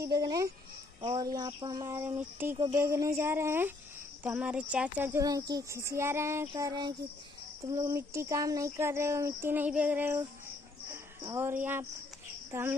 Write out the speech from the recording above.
बेगने और यहाँ पर हमारे मिट्टी को बेगने जा रहे हैं। तो हमारे चाचा जो हैं कि खिसिया रहे हैं, कह रहे हैं कि तुम लोग मिट्टी काम नहीं कर रहे हो, मिट्टी नहीं बेग रहे हो। और यहाँ तो हम।